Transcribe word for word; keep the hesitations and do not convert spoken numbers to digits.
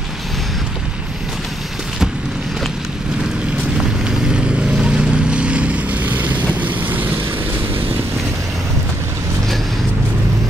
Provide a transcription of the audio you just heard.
(no speech)